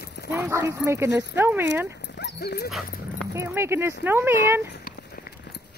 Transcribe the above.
Hey, she's making a snowman. You're making a snowman.